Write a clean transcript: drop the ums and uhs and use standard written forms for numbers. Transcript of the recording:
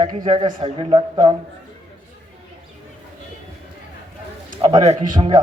একই জায়গায় সাইকেল রাখতাম, আবার একই সঙ্গে।